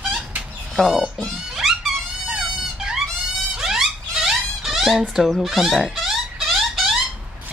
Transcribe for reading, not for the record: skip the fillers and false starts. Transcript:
Oh. Stand still, he'll come back.